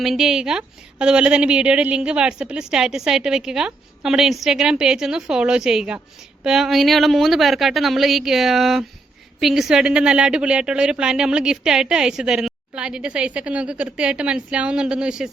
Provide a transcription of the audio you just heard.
Comment ചെയ്യുക. അതുപോലെ തന്നെ വീഡിയോയുടെ ലിങ്ക് വാട്സപ്പിൽ സ്റ്റാറ്റസ് ആയിട്ട് വെക്കുക. നമ്മുടെ ഇൻസ്റ്റാഗ്രാം പേജ് ഒന്ന് ഫോളോ ചെയ്യുക. അപ്പോൾ അങ്ങനെയുള്ള 3 പേർക്കായിട്ട് നമ്മൾ ഈ പിങ്ക് സ്വേഡിന്റെ നല്ല അടിപൊളിയായിട്ടുള്ള ഒരു പ്ലാന്റ് നമ്മൾ ഗിഫ്റ്റായിട്ട് അയച്ചു തരുന്നു. പ്ലാന്റിന്റെ സൈസൊക്കെ നിങ്ങൾക്ക് കൃത്യമായിട്ട് മനസ്സിലാവുന്നുണ്ടെന്ന്.